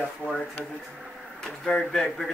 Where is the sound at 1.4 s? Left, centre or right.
Centre.